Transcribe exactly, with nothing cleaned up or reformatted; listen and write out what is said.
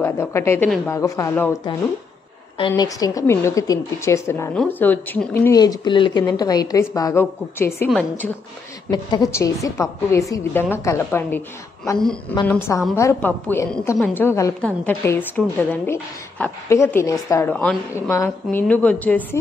అదొకటైతే నేను బాగా ఫాలో అవుతాను. అండ్ నెక్స్ట్ ఇంకా మిన్నుకి తినిపించేస్తున్నాను. సో చిన్న మిన్ను ఏజ్ పిల్లలకి ఏంటంటే వైట్ రైస్ బాగా కుక్ చేసి మంచిగా మెత్తగా చేసి పప్పు వేసి ఈ విధంగా కలపండి. మన్ మనం సాంబారు పప్పు ఎంత మంచిగా కలిపితే అంత టేస్ట్ ఉంటుందండి, హ్యాపీగా తినేస్తాడు. ఆన్ మా మిన్నుకు వచ్చేసి.